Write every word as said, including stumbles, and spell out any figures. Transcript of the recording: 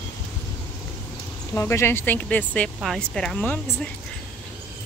Logo a gente tem que descer pra esperar a mames, né?